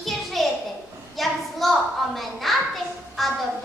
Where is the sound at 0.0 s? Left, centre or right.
Centre.